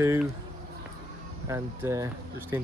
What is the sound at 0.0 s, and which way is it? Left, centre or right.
Speech, centre.